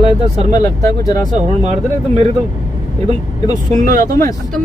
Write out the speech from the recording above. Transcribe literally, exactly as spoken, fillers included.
इधर सर में लगता है कोई जरा सा हॉर्न मार दे ना तो मेरे तो एकदम एकदम सुन्न हो जाता हूँ मैं।